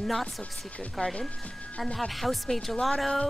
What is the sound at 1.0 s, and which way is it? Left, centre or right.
Speech, left.